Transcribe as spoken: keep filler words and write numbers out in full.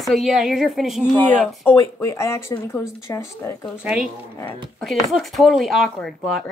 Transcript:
So yeah, here's your finishing Yeah. product. Oh, wait, wait. I accidentally closed the chest that it goes in. Ready? All right. Okay, this looks totally awkward, but...